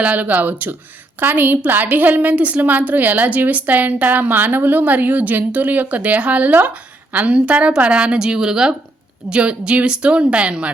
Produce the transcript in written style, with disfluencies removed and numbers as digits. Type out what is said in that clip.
కావచ్చు. కానీ ప్లాటిహెల్మింథిస్లు మాత్రం ఎలా జీవిస్తాయంట? మానవులు మరియు జంతువుల యొక్క దేహాలలో అంతర పరాన్న జీవులుగా జీవిస్తూ ఉంటాయన్నమాట.